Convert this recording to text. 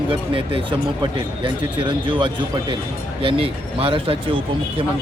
दिवंगत नेते शंभू पटेल यांचे चिरंजीव अज्जू पटेल यांनी महाराष्ट्राचे उपमुख्यमंत्री.